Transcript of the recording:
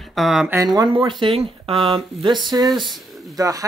And one more thing, this is the